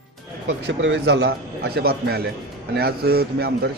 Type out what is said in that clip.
पक्षप्रवेश झाला अशा बातम्या आल्या आणि आज तुम्ही आमदार.